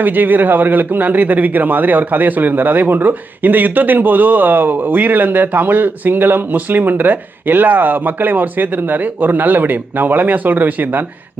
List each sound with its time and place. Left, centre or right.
0.0 s speech: right